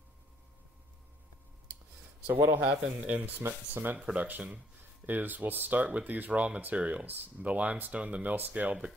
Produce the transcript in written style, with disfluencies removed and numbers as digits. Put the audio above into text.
So what will happen in cement production is we'll start with these raw materials, the limestone, the mill scale, the